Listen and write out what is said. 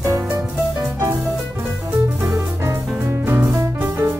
(no speech)